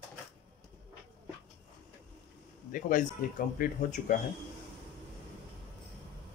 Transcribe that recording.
देखो गाइस, ये कंप्लीट हो चुका है।